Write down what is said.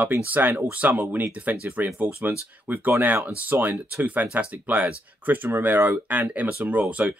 I've been saying all summer we need defensive reinforcements. We've gone out and signed two fantastic players, Cristian Romero and Emerson Royal. So